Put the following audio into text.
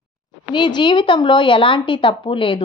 నీ జీవితంలో ఎలాంటి తప్పు లేదు.